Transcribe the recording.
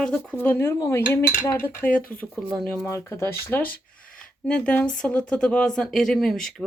Kullanıyorum ama yemeklerde kaya tuzu kullanıyorum arkadaşlar. Neden? Salatada bazen erimemiş gibi.